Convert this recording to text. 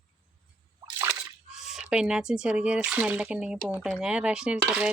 അപ്പോൾ എന്നാച്ചും ചെറിയ ചെറിയ സ്മെല്ലൊക്കെ ഉണ്ടെങ്കിൽ പോകും കേട്ടോ. ഞാൻ റേഷനരി ചെറുതായി.